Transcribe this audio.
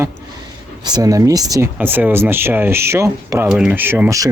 Все на місці, а це означає, що правильно, що машина.